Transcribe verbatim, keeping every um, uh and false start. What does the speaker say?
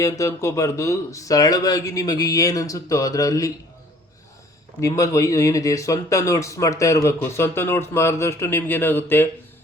ಅಂತ ಅನ್ಕೋಬಾರ್ದು. ಸರಳವಾಗಿ ನಿಮಗೆ ಏನು ಅನಿಸುತ್ತೋ ಅದರಲ್ಲಿ ನಿಮ್ಮ ವೈ ಏನಿದೆ, ಸ್ವಂತ ನೋಟ್ಸ್ ಮಾಡ್ತಾ ಇರಬೇಕು. ಸ್ವಂತ ನೋಟ್ಸ್ ಮಾಡಿದಷ್ಟು ನಿಮ್ಗೇನಾಗುತ್ತೆ?